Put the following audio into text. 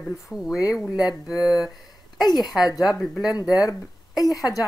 بال fouet ولا باي حاجة، بال blender، باي حاجة.